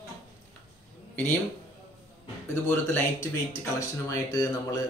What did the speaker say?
ഇനിയും ഇതുപോലത്തെ light weight കളക്ഷനുമായിട്ട് നമ്മൾ